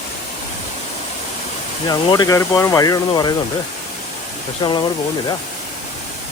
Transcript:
ഇനി അങ്ങോട്ട് കയറി പോകാൻ വഴിയുണ്ടെന്ന് പറയുന്നുണ്ട്, പക്ഷെ നമ്മളങ്ങോട്ട് പോകുന്നില്ല.